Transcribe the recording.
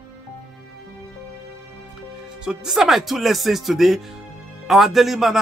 So these are my two lessons today. Our daily manna.